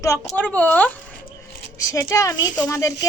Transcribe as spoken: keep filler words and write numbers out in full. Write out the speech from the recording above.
টক করব সেটা আমি তোমাদেরকে।